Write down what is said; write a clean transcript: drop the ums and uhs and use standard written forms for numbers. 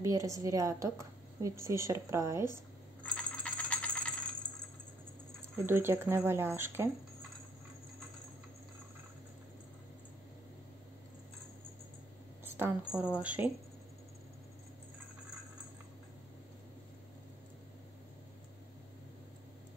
Набір звіряток від Fisher Price. Йдуть як неваляшки. Стан хороший.